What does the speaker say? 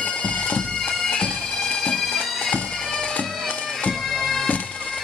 (no speech)